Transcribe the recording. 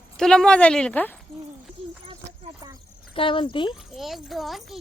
तुला मोजायला येईल का? काय म्हणती? 1, 2.